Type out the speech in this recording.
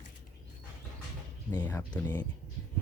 นี่ครับตัวนี้